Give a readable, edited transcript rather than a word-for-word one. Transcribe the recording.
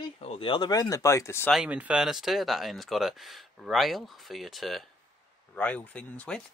Or the other end, they're both the same in fairness to it. That end's got a rail for you to rail things with.